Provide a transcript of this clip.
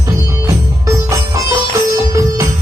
(no speech)